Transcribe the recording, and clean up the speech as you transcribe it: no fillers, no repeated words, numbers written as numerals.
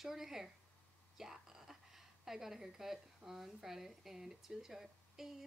Shorter hair. Yeah. I got a haircut on Friday and it's really short. And